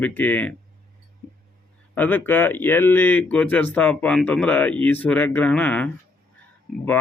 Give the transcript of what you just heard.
ನಂಬಿಕೆ. ಅದಕ್ಕೆ ಎಲ್ಲಿ ಗೋಚರಿಸ್ತಾವಪ್ಪ ಅಂತಂದ್ರೆ ಈ ಸೂರ್ಯಗ್ರಹಣ.